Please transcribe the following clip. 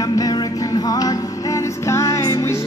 American heart, and it's time we.